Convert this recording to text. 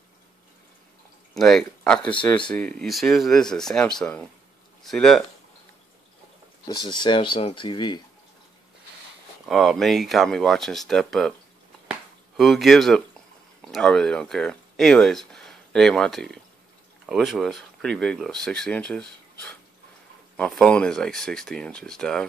Like, I could seriously, you see this? This is a Samsung. See that? This is Samsung TV. Oh, man, you caught me watching Step Up. Who gives up? I really don't care. Anyways, it ain't my TV. I wish it was. Pretty big, though. 60 inches. My phone is like 60 inches, dog.